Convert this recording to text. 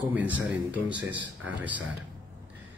Comenzar entonces a rezar.